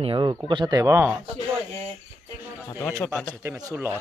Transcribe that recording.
Niam, kub koj sab tes pob. Peb muab tshuaj pleev tej me txhuj los.